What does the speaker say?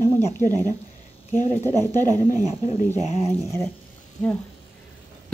Không có nhập vô này đâu, kéo đây tới đây nó mới nhập, nó đi ra nhẹ đây, thấy không?